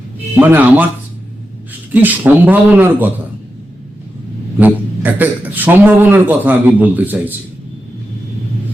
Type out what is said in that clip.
মানে আমার কি সম্ভাবনার কথা, একটা সম্ভাবনার কথা আমি বলতে চাইছি।